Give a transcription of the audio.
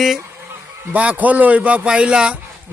বা খোলই বা পাইলা।